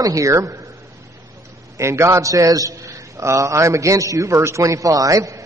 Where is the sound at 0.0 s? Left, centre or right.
Right.